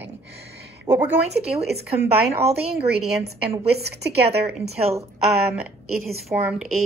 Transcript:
What we're going to do is combine all the ingredients and whisk together until it has formed a